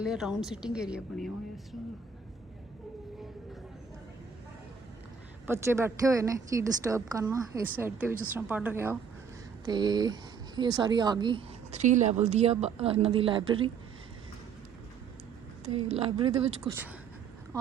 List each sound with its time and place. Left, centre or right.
0.0 s a woman's voice: centre
5.5 s a woman's voice: centre
15.7 s speech: centre